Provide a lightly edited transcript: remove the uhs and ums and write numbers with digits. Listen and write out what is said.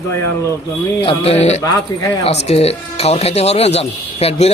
দয়ালু তুমি। আপনি আজকে খাবার খাইতে পারবেন? যান, পেট ভরে।